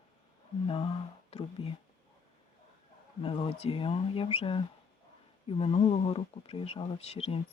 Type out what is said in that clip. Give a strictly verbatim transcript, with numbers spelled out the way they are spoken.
на трубі мелодію. Я вже і минулого року приїжджала в Чернівці.